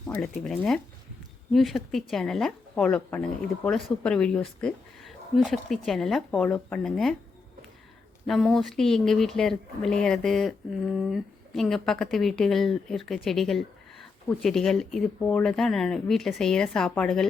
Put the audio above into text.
அழுத்தி விடுங்க. நியூ சக்தி சேனலை ஃபாலோ பண்ணுங்கள். இது போல் சூப்பர் வீடியோஸ்க்கு நியூ சக்தி சேனலை ஃபாலோ பண்ணுங்கள். நான் மோஸ்ட்லி எங்கள் வீட்டில் விளையிறது, எங்கள் பக்கத்து வீட்டுகள் இருக்க செடிகள், பூச்செடிகள், இது போல் தான் நான் வீட்டில் செய்கிற சாப்பாடுகள்.